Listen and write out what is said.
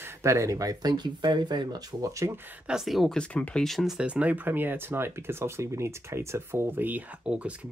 But anyway, thank you very, very much for watching. That's the August completions. There's no premiere tonight because obviously we need to cater for the August.